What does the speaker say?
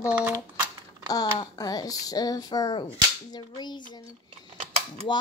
For the reason why.